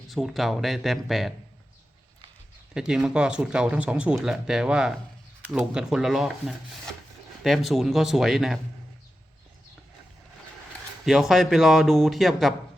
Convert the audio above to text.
สูตรเก่าได้แต้ม8แต่จริงมันก็สูตรเก่าทั้งสองสูตรแหละแต่ว่าลงกันคนละรอบนะ แต้มศูนย์ก็สวยนะครับ เดี๋ยวค่อยไปรอดูเทียบกับ